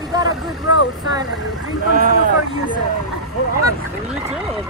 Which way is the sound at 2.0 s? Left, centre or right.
Right.